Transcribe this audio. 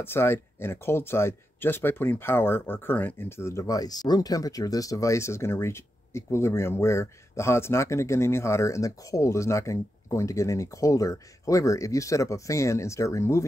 Side and a cold side just by putting power or current into the device. Room temperature, this device is going to reach equilibrium where the hot's not going to get any hotter and the cold is not going to get any colder. However, if you set up a fan and start removing